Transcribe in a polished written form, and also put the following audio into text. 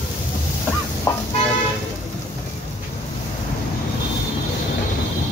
ये देख लो।